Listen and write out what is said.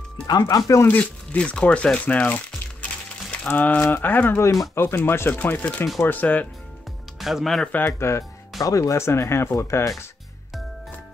I'm feeling these core sets now. I haven't really opened much of 2015 core set. As a matter of fact, probably less than a handful of packs.